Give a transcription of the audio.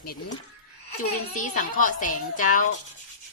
เป๋นจุลินทรีย์สังเคราะห์แสงเจ้า